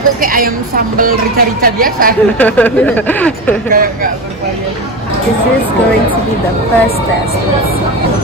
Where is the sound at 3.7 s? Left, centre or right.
Right.